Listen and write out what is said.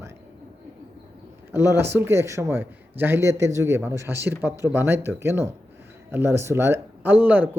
আল্লাহ রাসূলকে এক সময় জাহিলিয়াতের যুগে মানুষ হাসির পাত্র বানাইতো। কেন? আল্লাহ রাসূল আল্লাহর।